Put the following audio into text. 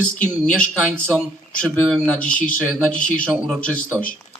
Wszystkim mieszkańcom przybyłym na dzisiejszą uroczystość.